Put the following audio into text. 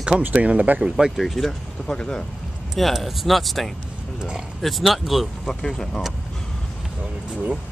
Cum stain on the back of his bike there, you see that? What the fuck is that? Yeah, it's nut stain. What is that? It's nut glue. What the fuck is that? Oh. Glue?